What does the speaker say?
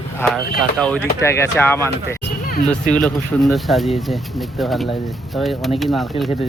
আর কাকা ওই দিকটায় গেছে আম আনতে। লস্যিগুলো খুব সুন্দর সাজিয়েছে, দেখতে ভালো লাগছে। তবে অনেকেই নারকেল খেতে।